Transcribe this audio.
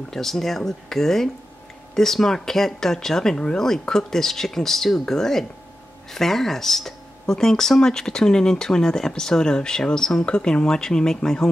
Doesn't that look good? This Marquette Dutch oven really cooked this chicken stew good. Fast. Well, thanks so much for tuning in to another episode of Cheryl's Home Cooking and watching me make my